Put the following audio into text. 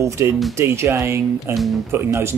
In DJing and putting those